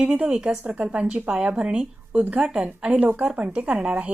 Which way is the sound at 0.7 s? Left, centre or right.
Right.